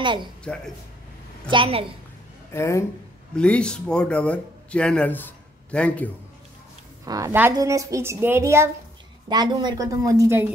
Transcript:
Channel. And please support our channels. Thank you. हाँ, दादू ने speech दे दी। अब दादू मेरे को तो मोदी।